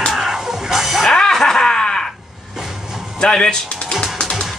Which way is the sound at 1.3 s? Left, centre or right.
Centre.